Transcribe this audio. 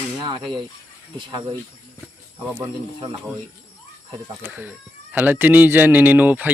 Ya khe tisagwi abo bondini bwsarok nakhoi khaidi kapla khe. Halai tini je nini no phai.